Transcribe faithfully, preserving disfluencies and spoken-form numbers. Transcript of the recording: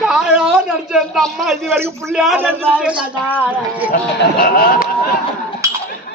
தாயா நினைச்ச இந்த அம்மா இது வரைக்கும் புள்ளையா நினைச்சிருச்சு.